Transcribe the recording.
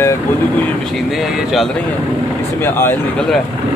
गोली की जो मशीनें हैं ये चल रही हैं, इसमें आयल निकल रहा है।